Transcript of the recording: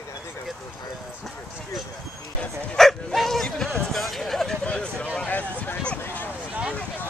Even if it's got.